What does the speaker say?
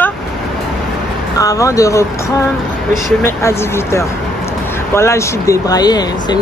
Avant de reprendre le chemin à 18 h. Voilà, je suis débraillée, hein. C'est